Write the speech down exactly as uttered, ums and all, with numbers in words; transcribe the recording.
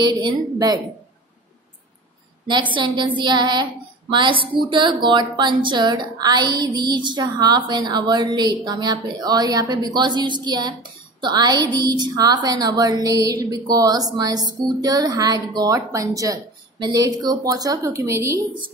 In bed. Next sentence दिया है, my scooter got punctured, I reached half an hour late. तो हम यहाँ पे और यहाँ पे because use किया है, तो I reach half an hour late because my scooter had got puncture. मैं लेट क्यों पहुंचा? क्योंकि मेरी।